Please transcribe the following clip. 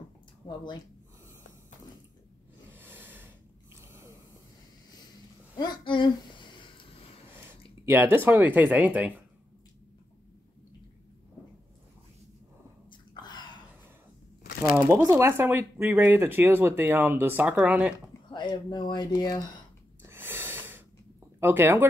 Lovely. Mm-mm. Yeah, this hardly tastes anything. What was the last time we re-rated the Cheetos with the soccer on it? I have no idea. Okay, I'm going to